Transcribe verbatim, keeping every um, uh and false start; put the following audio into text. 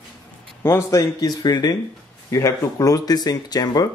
Once the ink is filled in, you have to close this ink chamber.